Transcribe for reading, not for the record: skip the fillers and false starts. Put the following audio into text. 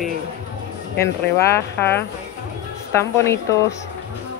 En rebaja. Están bonitos.